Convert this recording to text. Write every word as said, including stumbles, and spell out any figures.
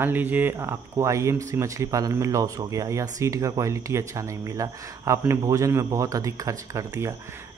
मान लीजिए आपको I M C मछली पालन में लॉस हो गया या सीड का क्वालिटी अच्छा नहीं मिला, आपने भोजन में बहुत अधिक खर्च कर दिया।